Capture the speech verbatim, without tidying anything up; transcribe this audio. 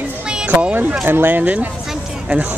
Colin and Landon Hunter. And